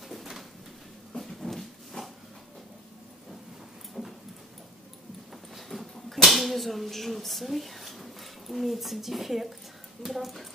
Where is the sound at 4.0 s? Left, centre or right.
Centre.